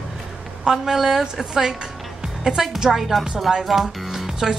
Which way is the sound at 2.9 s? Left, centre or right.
Centre.